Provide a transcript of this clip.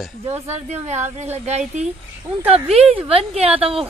जो सर्दियों में आपने लगाई थी उनका बीज बन गया था वो।